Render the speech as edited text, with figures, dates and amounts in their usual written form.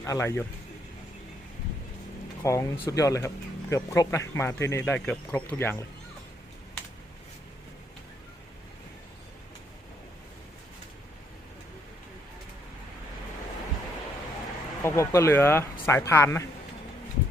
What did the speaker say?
อะไหล่ยนต์ ของสุดยอดเลยครับ เกือบครบนะ มาที่นี่ได้เกือบครบทุกอย่างเลย ของผมก็เหลือสายพานนะ